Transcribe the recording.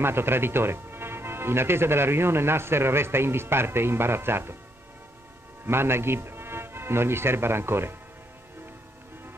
Chiamato traditore. In attesa della riunione Nasser resta in disparte e imbarazzato. Ma Naguib non gli serba rancore.